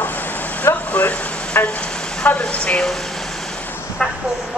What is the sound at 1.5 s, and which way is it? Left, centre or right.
Vehicle, left.